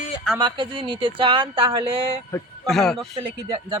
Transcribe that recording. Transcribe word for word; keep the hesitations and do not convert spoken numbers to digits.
আমাকে যদি নিতে চান তাহলে কমেন্ট বক্সে লিখে।